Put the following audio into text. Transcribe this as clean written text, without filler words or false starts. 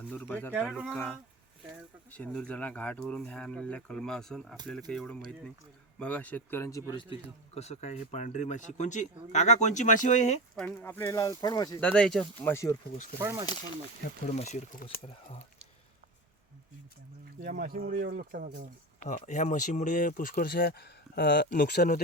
चांदूर बाजार तालुका शेंदूरजना घाटवरून ह्या आणलेल्या कलमा असून आपल्याला काही एवढं माहीत नाही. बघा शेतकऱ्यांची परिस्थिती कसं काय. हे पांढरी माशी कोणची काका, कोणची माशी होय हे? पण आपले लाल फळमाशी. दादा, याच्या माशीवर फोकस करा. फळमाशी, फळमाशी. ह्या फळमाशीवर फोकस करा. हा. या माशीमुळे एवढं नुकसान होते. हा, ह्या म्हशीमुळे पुष्कळशा नुकसान होते.